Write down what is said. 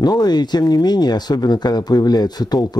Но и тем не менее, особенно когда появляются толпы